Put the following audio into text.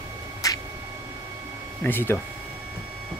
Necesito.